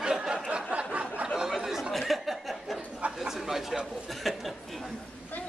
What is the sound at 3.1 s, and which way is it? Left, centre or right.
Speech, centre.